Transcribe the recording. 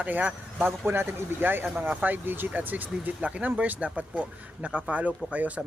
Ha, bago po natin ibigay ang mga 5-digit at 6-digit lucky numbers, dapat po naka-follow po kayo sa